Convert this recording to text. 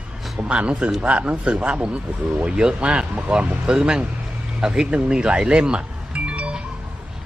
ผมอ่านหนังสือพระหนังสือพระผมโอ้โหเยอะมากเมื่อก่อนผมซื้อแม่ง อาทิตย์หนึ่งนี่หลายเล่มอ่ะ